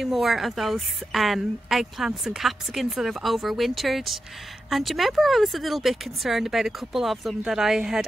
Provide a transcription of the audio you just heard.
More of those eggplants and capsicums that have overwintered. And do you remember I was a little bit concerned about a couple of them that I had